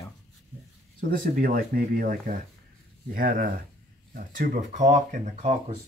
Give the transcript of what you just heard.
So this would be like maybe like you had a tube of caulk and the caulk was